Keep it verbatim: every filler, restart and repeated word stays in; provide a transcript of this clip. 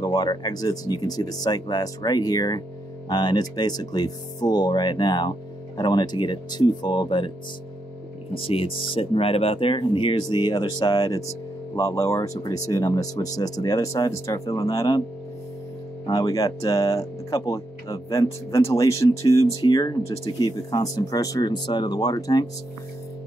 The water exits, and you can see the sight glass right here, uh, and it's basically full right now. I don't want it to get it too full, but it's, you can see it's sitting right about there. And here's the other side. It's a lot lower, so pretty soon I'm gonna switch this to the other side to start filling that up. Uh, we got uh, a couple of vent ventilation tubes here just to keep a constant pressure inside of the water tanks.